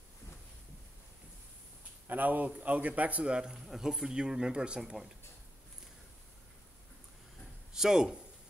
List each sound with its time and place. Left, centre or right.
2.0 s a man's voice: right; by 4.9 s centre
7.7 s speech: centre